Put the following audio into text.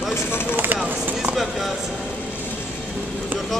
Nice comfortable balance. Knees bent, guys. If you're